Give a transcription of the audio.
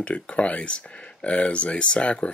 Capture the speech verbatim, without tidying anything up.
To Christ as a sacrifice.